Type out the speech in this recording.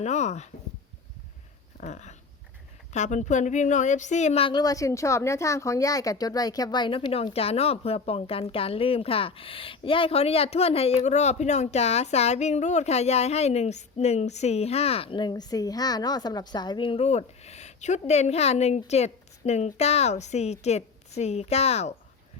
เนาะ ถ้าเพื่อนๆพี่น้อง FC มักหรือว่าชื่นชอบแนวทางของยายก็จดไว้แคปไว้เนาะพี่น้องจ๋าเนาะเพื่อป้องกันการลืมค่ะยายขออนุญาตทวนให้อีกรอบพี่น้องจ๋าสายวิ่งรูดค่ะยายให้1 1 4 5 1 4 5เนาะสำหรับสายวิ่งรูด ชุดเด่นค่ะ17 19 47 49